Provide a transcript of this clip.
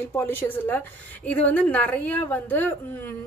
Polishes இல்லை. இது வந்து நிறையா வந்து.